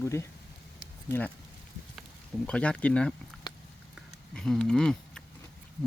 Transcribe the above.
ดูดิ นี่แหละ ผมขออนุญาตกินนะครับ อื้อหือ